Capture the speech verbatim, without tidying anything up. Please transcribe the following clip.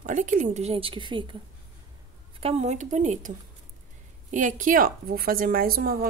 Olha que lindo, gente, que fica. Fica muito bonito. E aqui, ó, vou fazer mais uma